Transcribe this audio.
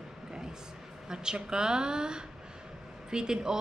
Guys. At saka, fitted.